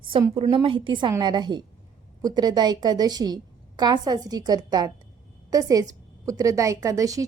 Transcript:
संपूर्ण माहिती सांगणार आहे. पुत्रदा एकादशी का साजरी करतात, तसेच पुत्रदा एकादशी.